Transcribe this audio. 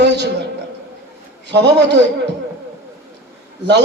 হয়েছিল একটা। স্বভাবতই। লাল।